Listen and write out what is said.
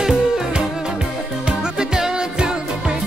We'll be down until the break.